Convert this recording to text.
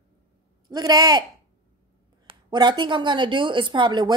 Look at that. What I think I'm going to do is probably wait.